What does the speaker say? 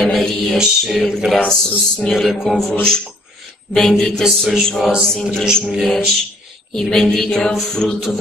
Maria, cheia de graça, o Senhor é convosco. Bendita sois vós entre as mulheres, e bendito é o fruto.